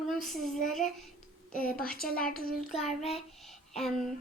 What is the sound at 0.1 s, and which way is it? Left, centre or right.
A woman's voice, centre.